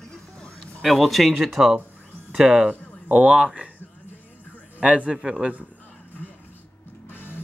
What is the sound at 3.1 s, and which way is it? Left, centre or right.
Speech, right.